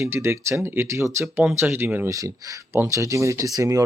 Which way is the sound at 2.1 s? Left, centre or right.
Right.